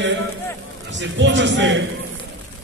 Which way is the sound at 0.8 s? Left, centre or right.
Right.